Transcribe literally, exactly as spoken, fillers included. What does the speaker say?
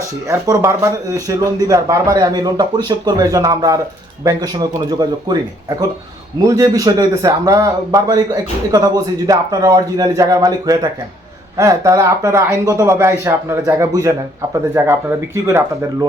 আসি। এরপর বারবার সে লোন দিবে আর বারবারই আমি লোনটা পরিশোধ করবো, এর জন্য আমরা আর ব্যাংকের সঙ্গে কোনো যোগাযোগ করিনি। এখন মূল যে বিষয়টা হইতেছে, আমরা বারবার এই কথা বলছি, যদি আপনারা অরিজিনালি জায়গার মালিক হয়ে থাকেন, হ্যাঁ, তাহলে আপনারা আইনগতভাবে আইসা আপনারা জায়গা বুঝে নেন, আপনাদের জায়গা আপনারা বিক্রি করে আপনাদের লোন।